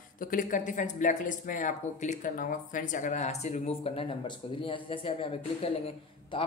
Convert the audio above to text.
तो क्लिक करते friends black list में आपको क्लिक करना होगा। फ्रेंड्स अगर यहाँ से रिमूव करना है नंबर्स को, तो जैसे आप यहाँ पे क्लिक कर लेंगे तो आप।